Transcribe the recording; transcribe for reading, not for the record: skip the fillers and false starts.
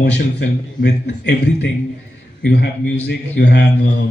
Commercial film with everything. You have music, you have.